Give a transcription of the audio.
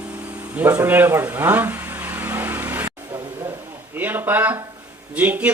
ನೀವು ಸುಳ್ಳು ಹೇಳ್ಬೇಡ್ರಿ, ಹಾಂ. ಏನಪ್ಪ ಜಿಂಕಿ?